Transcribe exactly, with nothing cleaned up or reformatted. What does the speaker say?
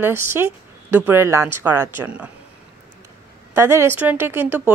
এসেছি দুপুরের লাঞ্চ করার জন্য। তাদের রেস্টুরেন্টে কিন্তু।